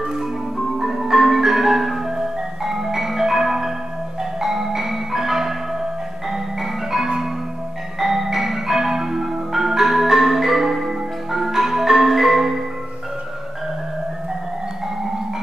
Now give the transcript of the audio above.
(no speech)